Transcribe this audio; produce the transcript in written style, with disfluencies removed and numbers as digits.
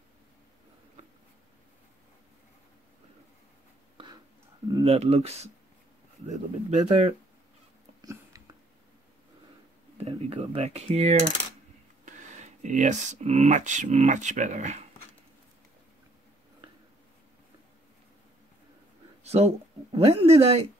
That looks a little bit better. Then we go back here. Yes, much, much better. So when did I